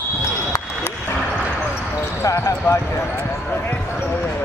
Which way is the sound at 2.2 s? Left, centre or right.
Left.